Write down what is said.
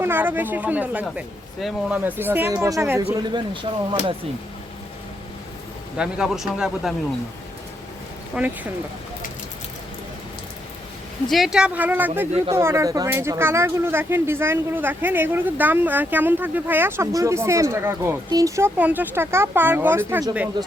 আরো বেশি সুন্দর লাগবে। সেম ওড়না ম্যাচিং আছে। এই বছর যেগুলো নেবেন ইনশাআল্লাহ ওড়না ম্যাচিং, দামি কাপড় সঙ্গে আপনার দামি ওড়না। অনেক সুন্দর। যেটা ভালো লাগবে দ্রুত অর্ডার করবেন। এই যে কালারগুলো দেখেন, ডিজাইনগুলো দেখেন, এগুলোর দাম কেমন থাকবে ভাইয়া? সবগুলো কি সেম? 350 টাকা পার গজ থাকবে।